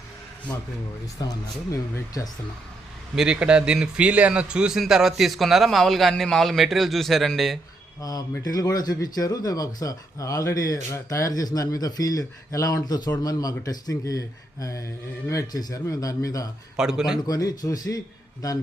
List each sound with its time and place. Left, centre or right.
1.2 s speech: left
1.7 s speech: left
3.2 s a man's voice: centre
8.4 s speech: left
16.7 s a man's voice: centre
17.2 s speech: left